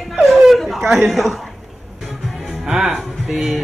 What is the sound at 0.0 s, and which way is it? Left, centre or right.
Chuckle, centre.